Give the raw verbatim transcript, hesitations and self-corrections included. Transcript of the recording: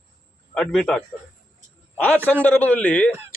Admit ಆಗ್ತಾರೆ. ಆ ಸಂದರ್ಭದಲ್ಲಿ.